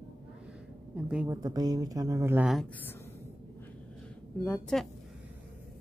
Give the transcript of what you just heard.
And being with the baby, trying to relax. And that's it.